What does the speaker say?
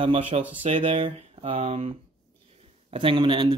Have much else to say there. I think I'm going to end the